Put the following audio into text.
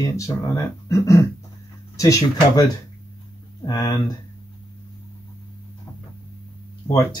Inch, something like that. Tissue covered and white.